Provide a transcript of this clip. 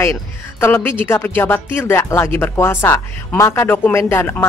Terlebih jika pejabat tidak lagi berkuasa, maka dokumen dan